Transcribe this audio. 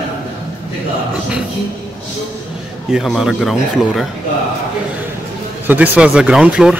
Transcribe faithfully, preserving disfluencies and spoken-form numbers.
ये हमारा ground floor है। So this was the ground floor.